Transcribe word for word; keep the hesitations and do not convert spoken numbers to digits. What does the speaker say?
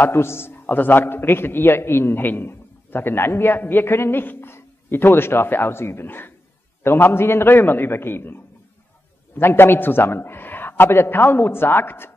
Pilatus, als er sagt, richtet ihr ihn hin. Sagt er, nein, wir, wir können nicht die Todesstrafe ausüben. Darum haben sie den Römern übergeben. Das hängt damit zusammen. Aber der Talmud sagt,